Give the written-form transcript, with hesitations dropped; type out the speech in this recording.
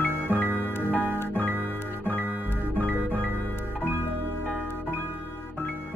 (no speech)